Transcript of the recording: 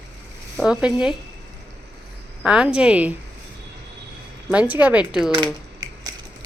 Open చేయి, on చేయి, మంచిగా పెట్టు.